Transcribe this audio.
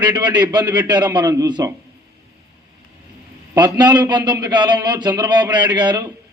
ఎటువంటి ఇబ్బంది పెట్టారో మనం చూసాం. 14-19 కాలంలో చంద్రబాబు నాయుడు గారు